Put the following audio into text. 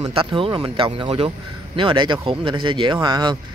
Mình tách hướng rồi mình trồng nha cô chú. Nếu mà để cho khủng thì nó sẽ dễ hoa hơn.